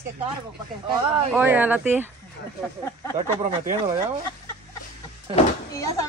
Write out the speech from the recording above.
Que cargo, para que Oiga, la tía. ¿Está comprometiéndola ya? Y ya.